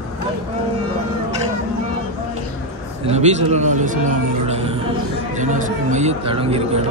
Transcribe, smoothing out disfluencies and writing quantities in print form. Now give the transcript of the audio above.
நபி ஸல்லல்லாஹு அலைஹி வஸல்லம் அவங்களோட ஜனாசா மையத் அடங்கியிருக்க இடம்.